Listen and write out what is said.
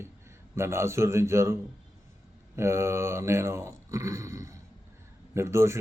నన్ను ఆశీర్వదించారు. నేను నిర్దోషి.